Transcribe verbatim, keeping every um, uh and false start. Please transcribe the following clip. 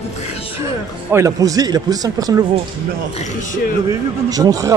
Oh, il a posé, il a posé cinq personnes le voient. Non. Je montrerai.